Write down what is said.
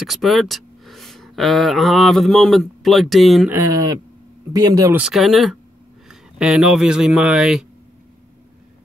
Expert. I have at the moment plugged in a BMW scanner and obviously my